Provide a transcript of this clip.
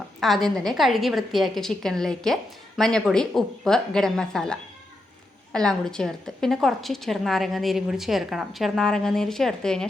ആദ്യം തന്നെ കഴുകി വൃത്തിയാക്കിയ ചിക്കനിലേക്ക് മഞ്ഞൾപ്പൊടി, ഉപ്പ്, ഗരം മസാല എല്ലാം കൂടി ചേർത്ത് പിന്നെ കുറച്ച് ചെറുനാരങ്ങ നീരും കൂടി ചേർക്കണം. ചെറുനാരങ്ങ നീര് ചേർത്ത് കഴിഞ്ഞാൽ